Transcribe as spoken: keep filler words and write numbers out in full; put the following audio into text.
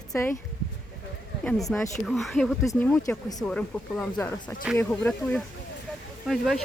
Цей. Я не знаю, чи його, його то знімуть якось горем пополам зараз, а чи я його врятую. Ось бачите.